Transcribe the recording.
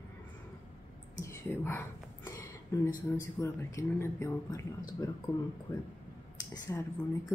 Dicevo, non ne sono sicura perché non ne abbiamo parlato, però comunque servono i.